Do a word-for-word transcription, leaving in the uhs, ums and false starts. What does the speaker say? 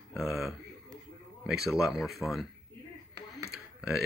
Uh, makes it a lot more fun. Uh,